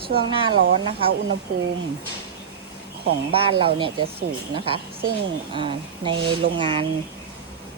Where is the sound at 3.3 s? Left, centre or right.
Right.